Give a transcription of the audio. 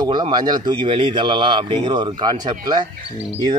மஞ்சளை தூக்கி வெளியே தள்ளலாம் அப்படிங்கிற ஒரு கான்செப்டில் இது.